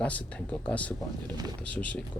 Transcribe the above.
가스 탱크, 가스관 이런 데도 쓸 수 있고.